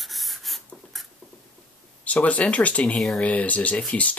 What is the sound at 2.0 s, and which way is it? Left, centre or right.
Speech, left.